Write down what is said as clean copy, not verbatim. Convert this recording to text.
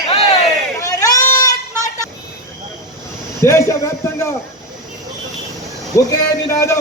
భారత్ మాతా. దేశవ్యాప్తంగా ఒకే నినాదం.